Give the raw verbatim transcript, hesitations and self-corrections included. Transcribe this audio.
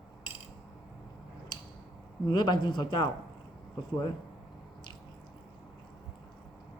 มีได้บานกินข้าวเจ้า ก็สวย